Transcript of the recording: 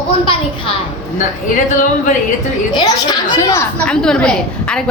লবণ পানি খায়। না, এটা তো লবণ পানি, এটা তো এটা সাগরের মাছ না, আমি তোমার বলি আরেকবার।